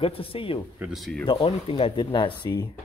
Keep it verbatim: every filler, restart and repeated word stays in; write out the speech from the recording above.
Good to see you. Good to see you. The only thing I did not see.